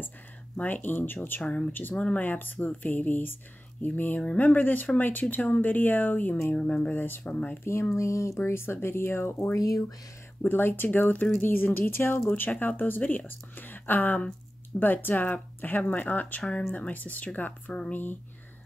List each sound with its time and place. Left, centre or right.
0.6 s speech: left
1.4 s speech: centre
1.7 s speech: left
2.0 s speech: centre
2.2 s speech: left
6.5 s speech: centre
7.9 s speech: left
9.6 s speech: left
10.5 s speech: left